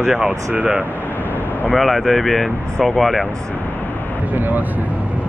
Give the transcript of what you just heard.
这些好吃的，我们要来这边搜刮粮食。谢谢你要不要吃？